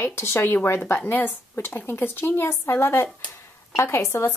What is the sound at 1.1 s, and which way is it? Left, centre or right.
A woman's voice, left.